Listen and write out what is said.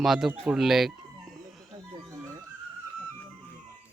Madhabpur lake.